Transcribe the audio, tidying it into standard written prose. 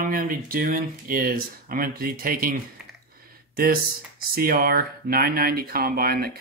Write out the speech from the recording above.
I'm going to be doing is I'm going to be taking this CR990 combine that